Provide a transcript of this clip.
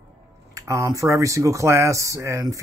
For every single class and